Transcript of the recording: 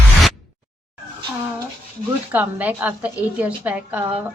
Good comeback after 8 years back.